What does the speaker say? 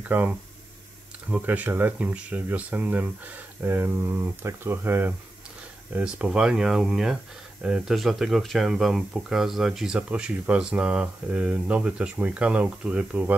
W okresie letnim czy wiosennym tak trochę spowalnia u mnie. Też dlatego chciałem Wam pokazać i zaprosić Was na nowy też mój kanał, który prowadzę.